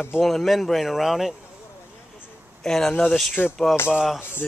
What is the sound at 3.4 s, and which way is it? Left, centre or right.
Speech, left.